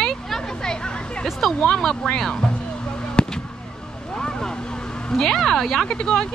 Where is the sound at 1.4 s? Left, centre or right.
Centre.